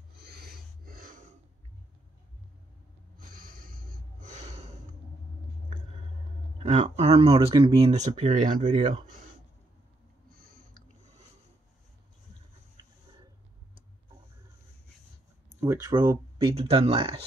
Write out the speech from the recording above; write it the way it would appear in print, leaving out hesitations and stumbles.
Now, arm mode is going to be in the Superion video, which will be done last.